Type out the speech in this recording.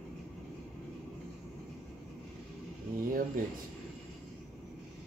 Yeah, bitch.